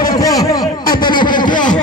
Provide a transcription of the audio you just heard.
Kokowa, Abba na kokowa.